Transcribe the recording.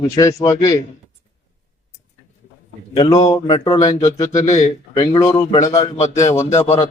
ವಿಶೇಷವಾಗಿ ಎಲ್ಲೋ metro line ಜೊತೆಲಿ ಬೆಂಗಳೂರು ಬೆಳಗಾವಿ ಮಧ್ಯೆ ವಂದೇ ಭಾರತ್.